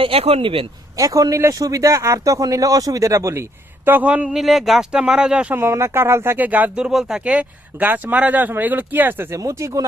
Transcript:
এখন নিবেন, এখন নিলে সুবিধা আর তখন নিলে অসুবিধাটা বলি। তখন নিলে গাছটা মারা যাওয়ার সম্ভাবনা, কাঁঠাল থাকে, গাছ দুর্বল থাকে, গাছ মারা যাওয়ার সম্ভাবনা। এগুলো কি আসতেছে? মুচি গুণ।